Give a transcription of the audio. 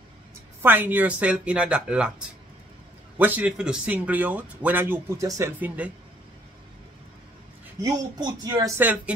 Find yuhself inna dat lot. Weh she did fi do, single yuh out? When a yuh put yuhself in deh? Yuh put yuhself in.